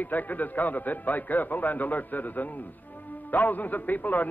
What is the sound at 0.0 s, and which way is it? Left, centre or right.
A man's voice, left.